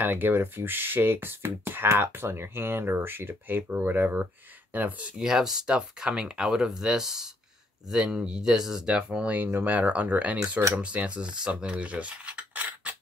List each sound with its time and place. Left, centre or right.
0.0 s speech: right